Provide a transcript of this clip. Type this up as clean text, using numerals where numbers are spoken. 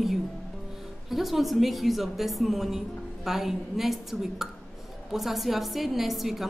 You. I just want to make use of this money by next week. But as you have said next week, I'm